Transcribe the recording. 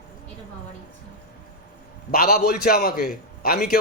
এটা বাবার ইচ্ছা। বাবা বলছে আমাকে, আমি কেউ।